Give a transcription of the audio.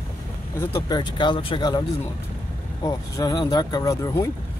Mas eu tô perto de casa, ao chegar lá eu desmonto. Ó, já andar com o carburador ruim.